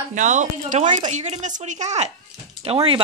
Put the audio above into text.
No, don't worry about it. You're going to miss what he got. Don't worry about